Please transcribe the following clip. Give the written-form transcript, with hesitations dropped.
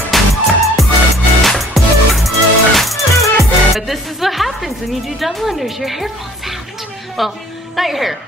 But this is what happens when you do double unders, your hair falls out. Well, not your hair.